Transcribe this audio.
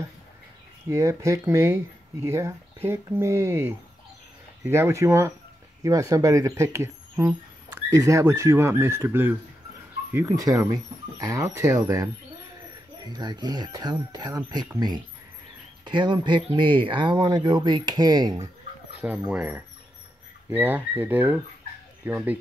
Yeah, pick me. Yeah, pick me. Is that what you want? You want somebody to pick you? Hmm? Is that what you want, Mr. Blue? You can tell me. I'll tell them. He's like, yeah, tell him pick me. Tell him pick me. I want to go be king somewhere. Yeah, you do? You want to be